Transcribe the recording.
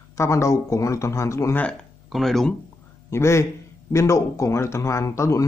Pha ban đầu của ngoại lực tuần hoàn tác dụng lên hệ. Câu này đúng. Ý B, biên độ của ngoại lực tuần hoàn tác dụng.